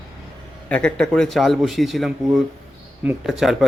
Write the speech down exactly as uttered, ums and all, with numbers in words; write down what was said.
এক একটা করে চাল বসিয়েছিলাম পুরো মুখটা চারপাশ।